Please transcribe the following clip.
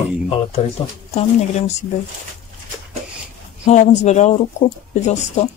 Ale tady to. Tam někde musí být. Hele, on zvedal ruku, viděl jsi to?